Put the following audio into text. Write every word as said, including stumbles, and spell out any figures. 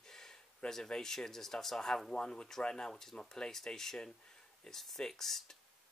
reservations and stuff. So I have one which right now, which is my PlayStation, is fixed.